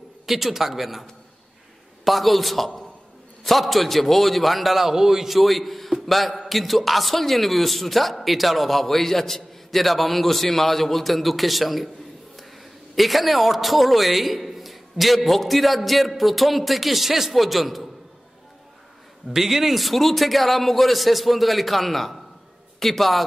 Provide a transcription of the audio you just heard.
কিছু থাকবে না, পাগল সব, সব চলছে, ভোজ ভান্ডারা হই চই বা, কিন্তু আসল যে বস্তুটা এটার অভাব হয়ে যাচ্ছে, যেটা বামন গোস্বামী মহারাজ বলতেন দুঃখের সঙ্গে। এখানে অর্থ হলো এই যে ভক্তিরাজ্যের প্রথম থেকে শেষ পর্যন্ত, বিগিনিং শুরু থেকে আরম্ভ করে শেষ পর্যন্ত খালি কান্না, কৃপা।